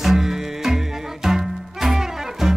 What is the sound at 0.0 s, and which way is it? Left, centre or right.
Music, centre.